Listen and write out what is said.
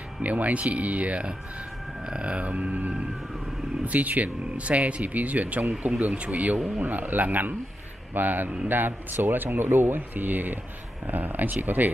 Nếu mà anh chị di chuyển xe chỉ di chuyển trong cung đường chủ yếu là ngắn và đa số là trong nội đô ấy, thì anh chị có thể.